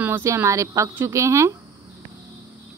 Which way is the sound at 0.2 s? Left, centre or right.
Right.